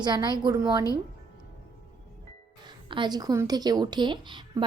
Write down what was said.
জানাই good morning. আজ ঘুম থেকে উঠে।